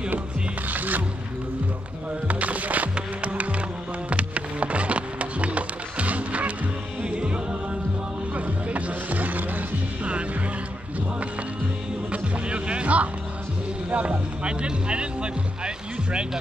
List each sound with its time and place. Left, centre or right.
0.7 s music: right
2.2 s music: right
8.4 s music: right
12.1 s music: right
13.8 s vehicle: right
15.6 s music: right